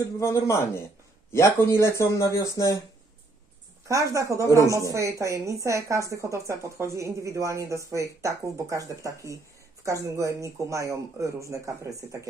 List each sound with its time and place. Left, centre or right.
0.2 s speech: left
3.8 s a woman's voice: right